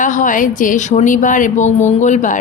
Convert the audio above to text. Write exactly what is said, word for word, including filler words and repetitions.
হয় যে শনিবার এবং মঙ্গলবার।